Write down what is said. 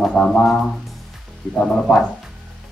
Sama-sama kita melepas.